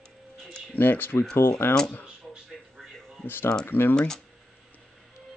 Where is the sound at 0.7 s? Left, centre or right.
Left.